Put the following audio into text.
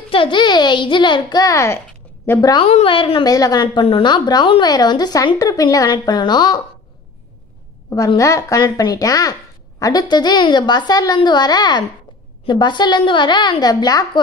அடுத்தது இதில் இருக்க இந்த ப்ரௌன் ஒயர் நம்ம எதில் கனெக்ட் பண்ணணும்னா, ப்ரௌன் ஒயரை வந்து சென்டர் பின்னில் கனெக்ட் பண்ணணும். பாருங்க, கனெக்ட் பண்ணிட்டேன். அடுத்தது இந்த பஸ்ஸர்லேருந்து வர அந்த பிளாக்.